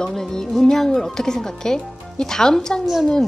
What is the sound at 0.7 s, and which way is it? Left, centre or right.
A woman's voice, centre.